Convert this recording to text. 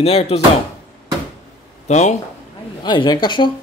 Né, Arthurzão? Então, aí já encaixou.